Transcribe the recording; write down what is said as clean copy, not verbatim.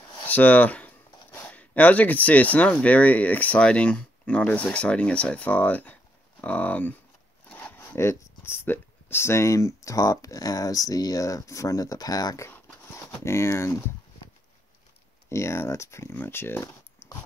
So, as you can see, it's not very exciting. Not as exciting as I thought. It's the same top as the front of the pack. And yeah, that's pretty much it.